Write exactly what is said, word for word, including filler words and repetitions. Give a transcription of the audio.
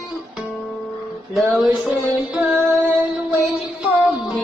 Flowers in hand, waiting for me.